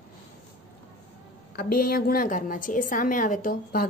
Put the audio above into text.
આ બે અહીંયા ગુણાકારમાં છે, એ સામે આવે તો ભાગ.